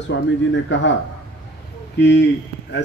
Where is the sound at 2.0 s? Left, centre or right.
Left.